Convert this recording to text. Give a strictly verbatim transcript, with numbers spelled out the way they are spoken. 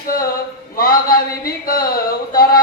मागावी भीक उतारा.